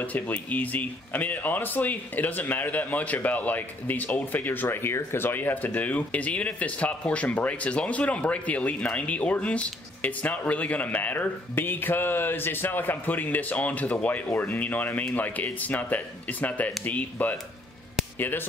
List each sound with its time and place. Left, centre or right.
0.0 s speech: centre